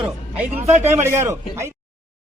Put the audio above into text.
5 నిమిషాలు టైం అడిగారు.